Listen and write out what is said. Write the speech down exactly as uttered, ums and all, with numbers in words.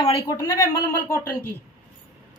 वाली कॉटन है, मलमल कॉटन की।